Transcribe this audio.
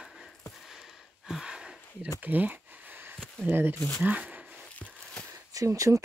이렇게 올려드립니다. 지금.